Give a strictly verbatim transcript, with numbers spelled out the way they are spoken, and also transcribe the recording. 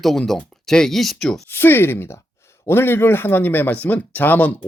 운동 제이십 주 수요일입니다. 오늘 읽을 하나님의 말씀은 잠언.